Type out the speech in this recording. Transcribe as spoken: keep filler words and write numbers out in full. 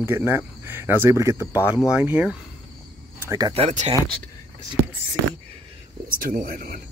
I'm getting at. And I was able to get the bottom line here. I got that attached, as you can see. Let's turn the light on.